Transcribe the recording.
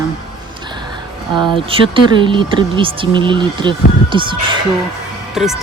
4 літри 200 мл 1300.